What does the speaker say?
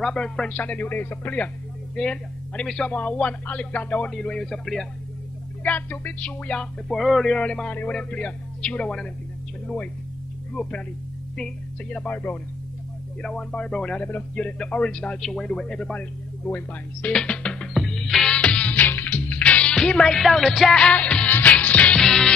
Robert French and them you they used to play. See? And he used to have one Alexander O'Neal when he used to play. Got to be true, yeah. Before early, early morning when they play, studio one of them things. You know it. Grew up in it. See? So you're the Barry Brown. You're the one Barry Brown. And they just get the original show when you do it. Everybody knowing by. See? He might sound a child.